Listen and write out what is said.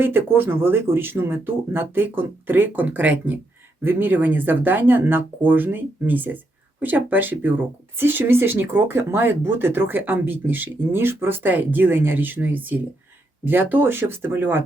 Розбийте кожну велику річну мету на три конкретні вимірювані завдання на кожний місяць, хоча б перші півроку. Ці щомісячні кроки мають бути трохи амбітніші, ніж просте ділення річної цілі, для того, щоб стимулювати.